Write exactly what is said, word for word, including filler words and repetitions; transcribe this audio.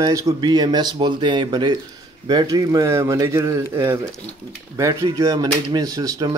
है, इसको B M S बोलते हैं, बने battery manager, battery जो है मैनेजमेंट सिस्टम।